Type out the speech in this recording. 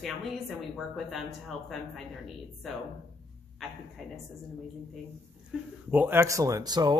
Families, and we work with them to help them find their needs. So I think kindness is an amazing thing. Well, excellent. So